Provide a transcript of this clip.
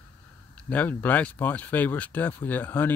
That was Blackspot's favorite stuff, was that honey